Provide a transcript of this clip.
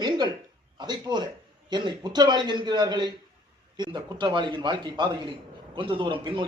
மீன்கள். அதை போல என்னை குற்றவாளி என்கிறார்களே. இந்த குற்றவாளியின் வாழ்க்கை பாதையிலே கொஞ்ச தூரம் பின்னோக்கி.